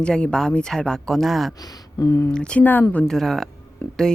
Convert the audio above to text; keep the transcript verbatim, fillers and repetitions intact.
굉장히 마음이 잘 맞거나 음, 친한 분들의.